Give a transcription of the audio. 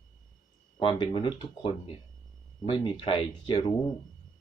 ความเป็นมนุษย์ทุกคนเนี่ย ไม่มีใครที่จะรู้